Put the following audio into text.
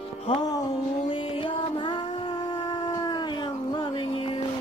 Holy am I, I'm loving you.